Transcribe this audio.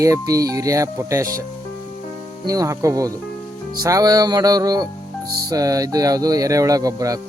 DAP, urea, potash ನೀವು ಹಾಕೋಬೋದು. ಸಾವಯವ ಮಾಡೋರು ಇದು ಯಾವುದು ಎರೆಹುಳ ಗೊಬ್ಬರ.